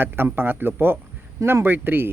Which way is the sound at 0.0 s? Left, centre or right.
Right.